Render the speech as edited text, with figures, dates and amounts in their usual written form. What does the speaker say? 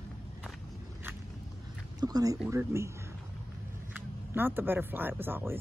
Look what I ordered me. Not the butterfly, it was always.